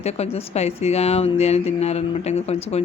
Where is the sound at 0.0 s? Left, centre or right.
Left.